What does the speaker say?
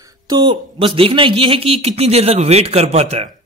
तो बस देखना ये है कि कितनी देर तक वेट कर पाता है।